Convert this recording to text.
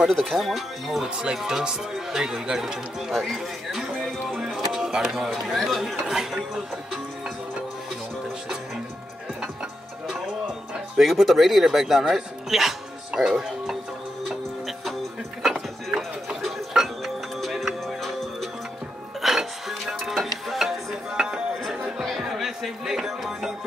Part of the cam, what? No, it's like dust. There you go, you got it. Alright. I don't know. You know what that shit's. You can put the radiator back down, right? Yeah. Alright.